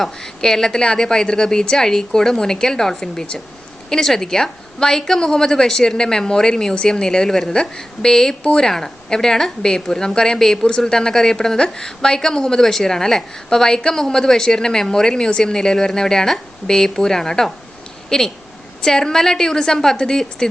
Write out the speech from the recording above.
കേരളത്തിലെ ആദ്യ പൈതൃക beach Azhikode Munakkal dolphin beach. ഇനി ശ്രദ്ധിക്കുക, വൈക്കം മുഹമ്മദ് ബഷീറിന്റെ മെമ്മോറിയൽ മ്യൂസിയം നിലവിൽ വരുന്നത് ബേപ്പൂരാണ്. എവിടെയാണ്? ബേപ്പൂർ. നമുക്കറിയാം ബേപ്പൂർ സുൽത്താൻ എന്നൊക്കെ അറിയപ്പെടുന്നത് വൈക്കം മുഹമ്മദ് ബഷീറാണ് അല്ലേ? അപ്പോൾ വൈക്കം മുഹമ്മദ് ബഷീറിന്റെ മെമ്മോറിയൽ മ്യൂസിയം നിലവിൽ വരുന്നത് എവിടെയാണ്? ബേപ്പൂരാണ് കേട്ടോ. ഇനി ചെർമല ടൂറിസം പദ്ധതി സ്ഥിതി